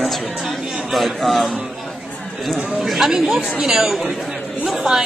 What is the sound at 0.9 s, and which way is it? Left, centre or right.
Speech, centre.